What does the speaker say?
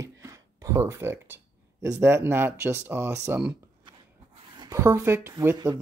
Perfect. Is that not just awesome? Perfect width of